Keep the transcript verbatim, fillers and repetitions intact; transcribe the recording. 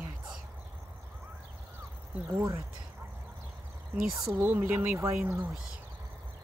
Город, не сломленный войной.